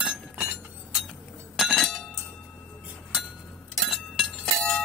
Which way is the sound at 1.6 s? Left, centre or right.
Centre.